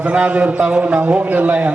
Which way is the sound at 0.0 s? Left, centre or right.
Right.